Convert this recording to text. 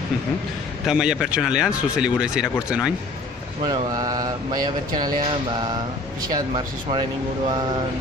Eta maila pertsonalean, zu ze liburu ez irakurtzen orain? Bueno, ba, maila pertsonalean, ba, pixka bat marxismoaren inguruan.